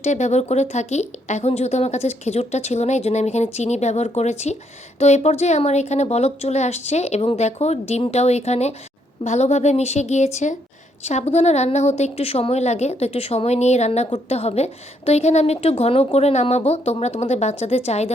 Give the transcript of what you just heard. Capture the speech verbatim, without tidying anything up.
ব্যবহার করে থাকি। এখন যেহেতু আমার কাছে খেজুরটা ছিল না, এই জন্য আমি এখানে চিনি ব্যবহার করেছি। তো এ পর্যায়ে আমার এখানে বলক চলে আসছে এবং দেখো ডিমটাও এখানে ভালোভাবে মিশে গিয়েছে। সাবুদানা রান্না হতে একটু সময় লাগে, তো একটু সময় নিয়ে রান্না করতে হবে। তো এখানে আমি একটু ঘন করে নামাবো, তোমরা তোমাদের বাচ্চাদের চাহিদা।